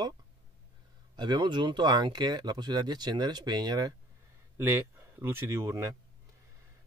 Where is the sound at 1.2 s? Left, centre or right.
Right.